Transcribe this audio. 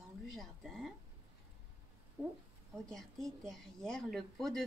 Dans le jardin, ou regardez derrière le pot de